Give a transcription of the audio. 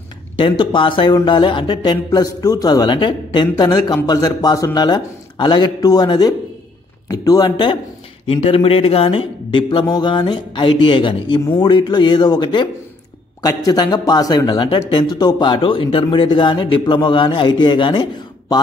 10th pass అయి ఉండాలి. అంటే 10+2 చదవాలి. అంటే 10th అనేది కంపల్సరీ పాస్ ఉండాలి. అలాగే 2 అనేది, 2 అంటే ఇంటర్మీడియట్ కానీ, డిప్లొమా కానీ, ఐటీఐ కానీ, ఈ మూడిట్లో ఏదో ఒకటి ఖచ్చితంగా పాస్ అయి ఉండాలి. అంటే 10thతో పాటు ఇంటర్మీడియట్ కానీ, డిప్లొమా కానీ, ఐటీఐ కానీ.